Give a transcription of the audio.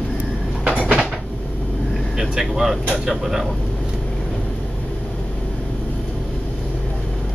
It'll take a while to catch up with that one.